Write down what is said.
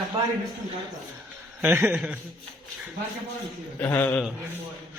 बारी नसून काढतात. बारक्या पोरांची. हा.